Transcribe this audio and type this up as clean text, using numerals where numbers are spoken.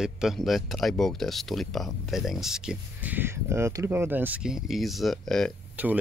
That I bought as Tulipa Vedensky. Tulipa Vedensky is a tulip.